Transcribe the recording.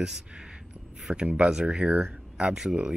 This freaking buzzer here, absolutely.